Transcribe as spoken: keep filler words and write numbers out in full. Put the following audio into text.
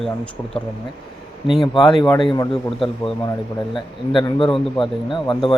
அனுப்பிச்சி கொடுத்துட்றோங்க. நீங்கள் பாதி வாடகை மட்டும் கொடுத்தால் போதுமான அடிப்படையில். இந்த நண்பர் வந்து பார்த்தீங்கன்னா வந்த.